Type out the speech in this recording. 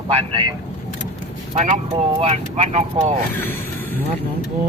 บ้านไหน บ้านหนองโพ วัดหนองโพ วัดหนองโพ